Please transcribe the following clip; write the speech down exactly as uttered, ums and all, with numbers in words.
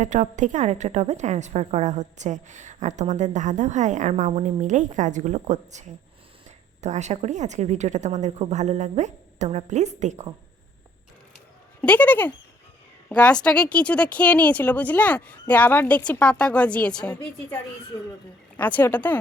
টব থেকে আরেকটা টবে ট্রান্সফার করা হচ্ছে। আর তোমাদের দাদা ভাই আর মামুনি মিলেই কাজগুলো করছে। তো আশা করি আজকের ভিডিওটা তোমাদের খুব ভালো লাগবে, তোমরা প্লিজ দেখো। দেখে দেখে গাছটাকে কিছুতে খেয়ে নিয়েছিল বুঝলা, দিয়ে আবার দেখছি পাতা গজিয়েছে। আছে ওটাতে।